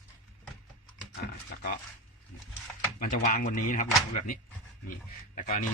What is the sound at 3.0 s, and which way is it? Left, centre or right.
A man's voice, left.